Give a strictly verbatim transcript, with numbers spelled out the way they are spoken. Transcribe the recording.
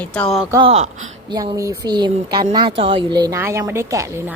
จอก็ยังมีฟิล์มกันหน้าจออยู่เลยนะ ยังไม่ได้แกะเลยนะ